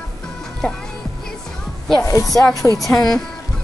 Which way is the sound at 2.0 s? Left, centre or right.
Left.